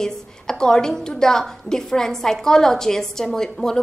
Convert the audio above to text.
According to the different psychologists.